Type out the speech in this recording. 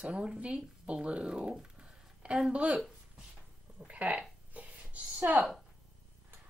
One would be blue and blue. Okay, so